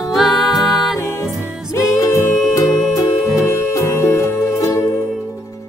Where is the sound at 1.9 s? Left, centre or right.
Left.